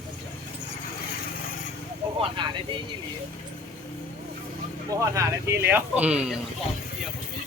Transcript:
บ่ฮอด5 นาทีอีหลี บ่ฮอด5 นาทีแล้ว อืม เดียว